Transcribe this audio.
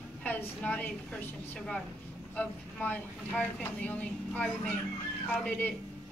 Has not a person survived? Of my entire family, only I remain. How did it?